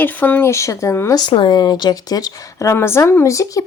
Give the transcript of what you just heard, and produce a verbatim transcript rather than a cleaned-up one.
İrfan'ın yaşadığını nasıl öğrenecektir? Ramazan müzik.